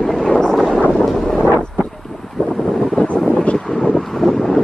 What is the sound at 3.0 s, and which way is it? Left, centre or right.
Vehicle, left.